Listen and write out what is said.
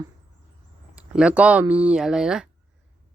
แล้วก็มีอะไรนะ